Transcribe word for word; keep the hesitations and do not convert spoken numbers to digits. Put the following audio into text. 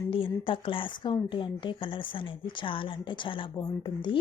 ఎంత క్లాస్గా ఉంటాయి అంటే కలర్స్ అనేది చాలా అంటే చాలా బాగుంటుంది.